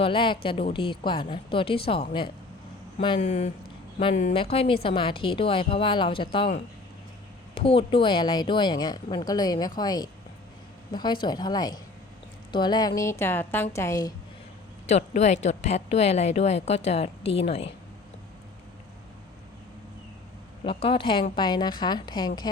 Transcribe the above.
ตัวแรกจะดูดีกว่านะ ตัวที่สองเนี่ย มันไม่ค่อยมีสมาธิด้วย เพราะว่าเราจะต้อง พูดด้วยอะไรด้วยอย่างเงี้ย มันก็เลยไม่ค่อยสวยเท่าไหร่ ตัวแรกนี่จะตั้งใจ จดด้วยจดแพทด้วยอะไรด้วยก็จะดีหน่อย แล้วก็แทงไปนะคะ แทงแค่